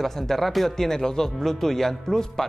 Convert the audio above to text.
Bastante rápido, tienes los dos Bluetooth y ANT Plus.